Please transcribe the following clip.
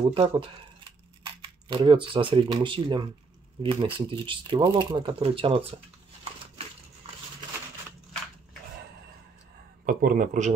Вот так вот. Рвется со средним усилием. Видно синтетические волокна, которые тянутся. Подпорная пружина.